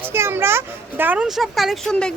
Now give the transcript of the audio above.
আজকে আমরা দারুণ সব কালেকশন দেখব।